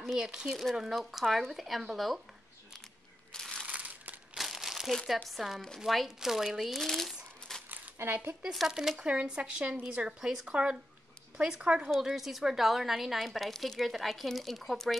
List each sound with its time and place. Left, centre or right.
0.0 s a woman's voice: centre
3.6 s crushing: right
4.4 s crumpling: centre
4.9 s a woman's voice: centre
8.0 s speech: right
8.4 s speech: centre
9.0 s speech: right
12.0 s a woman's voice: centre